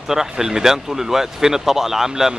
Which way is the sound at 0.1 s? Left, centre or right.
Centre.